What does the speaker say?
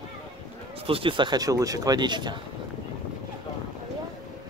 Спуститься хочу лучше к водичке.